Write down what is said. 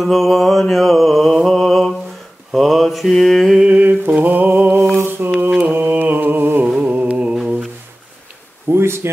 հովանեաւ խաչի քո սուրբ։ Յոյս.